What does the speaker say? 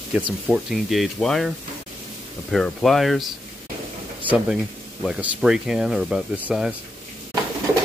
Get some 14 gauge wire, a pair of pliers, something like a spray can or about this size.